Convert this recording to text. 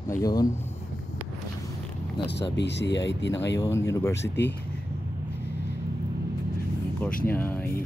Ngayon, nasa BCIT na ngayon, University. Ang course niya ay